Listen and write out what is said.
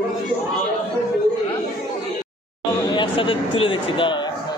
একসাথে তুলে দিচ্ছি, দাঁড়াও।